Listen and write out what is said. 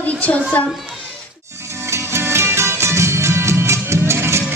Dichosa.